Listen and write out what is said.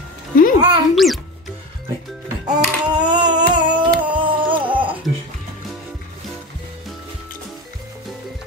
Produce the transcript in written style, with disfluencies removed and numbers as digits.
うん。はい。はい。よし。